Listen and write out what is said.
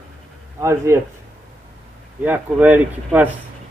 Azijat, jako veliki pas.